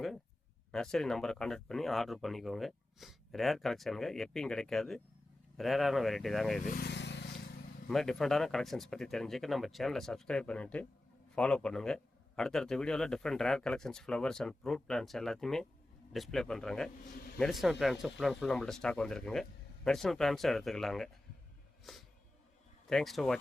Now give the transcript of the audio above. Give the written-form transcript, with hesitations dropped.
Nursery நம்பரை contact பண்ணி order பண்ணிக்கோங்க. ரேர் கலெக்ஷனுங்க, எப்பயும் கிடைக்காது. ரேரான வெரைட்டி தாங்க இது. இந்த மாதிரி டிஃப்ரெண்ட்டான கலெக்ஷன்ஸ் பற்றி தெரிஞ்சுக்க நம்ம சேனலை சப்ஸ்கிரைப் பண்ணிவிட்டு ஃபாலோ பண்ணுங்கள். அடுத்தடுத்த வீடியோவில் different rare collections, flowers and fruit plants எல்லாத்தையுமே டிஸ்பிளே பண்ணுறாங்க. மெடிசனல் பிளான்ட்ஸும் full and full நம்மள்ட்ட ஸ்டாக் வந்திருக்குங்க. மெடிசனல் பிளான்ட்ஸும் எடுத்துக்கலாங்க. Thanks to watch.